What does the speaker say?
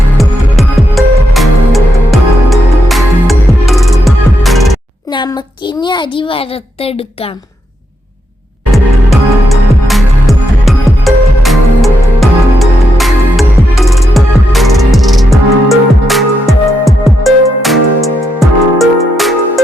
നമുക്കിനി അരി വറുത്തെടുക്കാം.